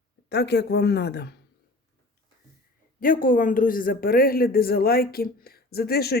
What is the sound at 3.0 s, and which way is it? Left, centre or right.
Speech, left.